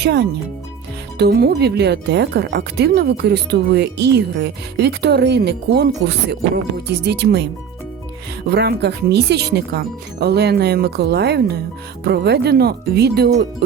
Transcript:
Навчання. Тому бібліотекар активно використовує ігри, вікторини, конкурси у роботі з дітьми. В рамках місячника Оленою Миколаївною проведено відео.